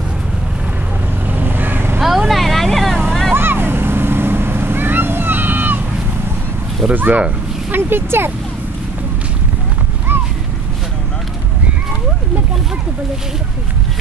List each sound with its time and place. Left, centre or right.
1.2 s vehicle: right
2.0 s vehicle: centre
3.3 s vehicle: right
6.9 s speech: right
7.7 s speech: right